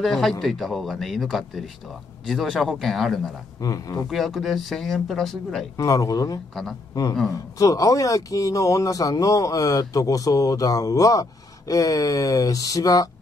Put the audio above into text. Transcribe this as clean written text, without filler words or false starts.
れ入っといた方がね、犬飼ってる人は自動車保険あるなら、特約で1000円プラスぐらいなるほどね。かな。うん。そう、青柳の女さんの、ご相談は、芝。